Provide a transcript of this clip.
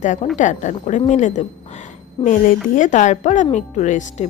এখন টান টান করে মেলে দেবো। মেলে দিয়ে তারপর আমি একটু রেস্টে।